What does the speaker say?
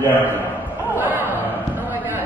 Yeah. Oh, wow. Oh my God.